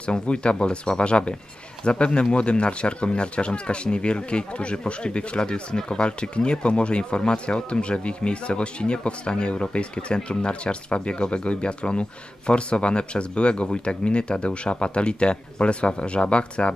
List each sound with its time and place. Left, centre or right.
0.0 s speech: left